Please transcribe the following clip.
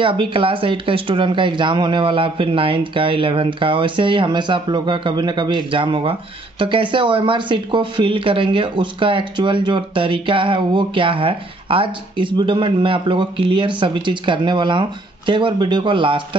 अभी क्लास 8 का स्टूडेंट का एग्जाम होने वाला है, फिर 9th का, 11th का, वैसे ही हमेशा आप लोग का कभी ना कभी एग्जाम होगा। तो कैसे OMR sheet को फिल करेंगे, उसका एक्चुअल जो तरीका है वो क्या है, आज इस वीडियो में मैं आप लोगों को क्लियर सभी चीज़ करने वाला हूँ। तो एक बार वीडियो को लास्ट तक।